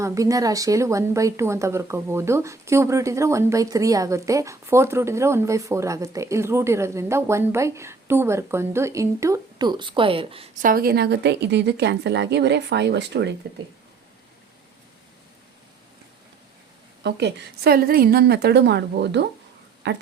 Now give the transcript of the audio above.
ಭಿನ್ನರಾಶಿಯಲ್ಲಿ 1/2 ಅಂತ ಬರ್ಕೋಬೋದು. Cube root ಇದ್ರೆ 1/3 ಆಗುತ್ತೆ, ಫೋರ್ತ್ ರೂಟ್ ಇದ್ರೆ 1/4 ಆಗುತ್ತೆ. ಇಲ್ಲಿ ರೂಟ್ ಇರೋದ್ರಿಂದ 1/2 ಬರ್ಕೊಂಡು into two square. So ಅವಾಗ ಏನಾಗುತ್ತೆ? ಇದು ಇದು ಕ್ಯಾನ್ಸಲ್ ಆಗಿ ಬರೀ 5 ಅಷ್ಟು ಉಳಿತೈತೆ. ಓಕೆ, ಸೊ ಅಲ್ಲಿದ್ರೆ ಇನ್ನೊಂದು ಮೆಥಡು ಮಾಡ್ಬೋದು. ಅರ್ಥ.